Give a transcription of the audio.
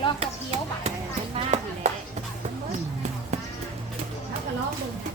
ลองโตเกียวบาดมันมาพุ่นแหละ แล้วก็ลองเบิ่ง.